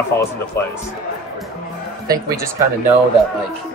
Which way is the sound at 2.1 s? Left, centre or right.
Centre.